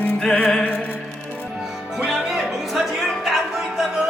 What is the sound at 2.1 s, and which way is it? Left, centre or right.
Music, centre.